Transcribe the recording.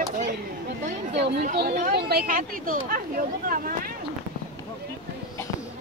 Fotoin tuh, mumpung baik hati tuh. Ah, Yoga kelamaan.